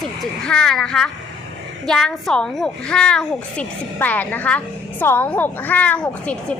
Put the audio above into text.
10.5 นะคะ ยาง 265 60 18 นะคะ 265 60